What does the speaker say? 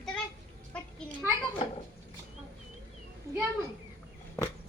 हाय का पण? घ्या मग.